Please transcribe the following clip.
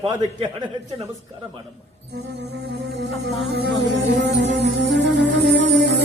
ಪಾದಕ್ಕೆ ಹಣೆ ಹಚ್ಚಿ ನಮಸ್ಕಾರ ಮಾಡಮ್ಮ. ಅಪ್ಪ.